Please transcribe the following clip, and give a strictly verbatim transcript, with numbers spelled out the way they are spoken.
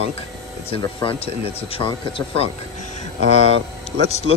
It's in the front and it's a trunk, it's a frunk. Uh, let's look.